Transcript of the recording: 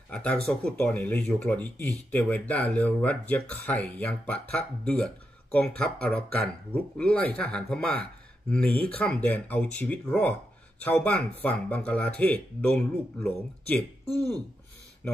အတၢ်ကစီၣ်ခိၣ်တီန့ၣ် လၢယိၤကျိာ်ဒ်အံၤ တဲဝဲဒၣ်လၢ รัฐยะไข่ยังปะทะเดือด กองทัพอาระกันรุกไล่ทหารพม่า หนีข้ามแดนเอาชีวิตรอด ชาวบ้านฝั่งบังกลาเทศโดนลูกหลงเจ็บอื้อ